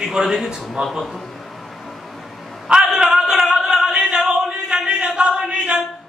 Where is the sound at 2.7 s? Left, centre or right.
Centre.